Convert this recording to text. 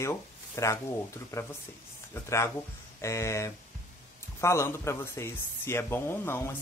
Eu trago outro pra vocês. Eu trago falando pra vocês se é bom ou não.